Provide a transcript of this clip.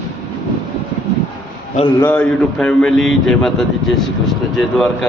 Hello YouTube family, Jay Mataji, Jay Shri Krishna, Jay Dwarka.